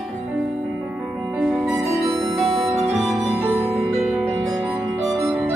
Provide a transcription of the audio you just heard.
(no speech)